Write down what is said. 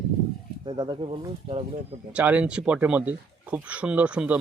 তাই দাদাকে বলবো চারাগুলো একবার দেখাও। 4 ইঞ্চি পটের মধ্যে খুব সুন্দর সুন্দর।